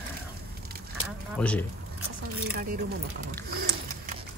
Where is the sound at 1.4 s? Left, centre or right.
Centre.